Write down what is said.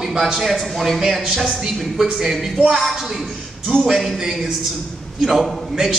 By chance upon a man chest deep in quicksand, before I actually do anything is to, you know, make